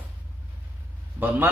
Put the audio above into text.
Bormar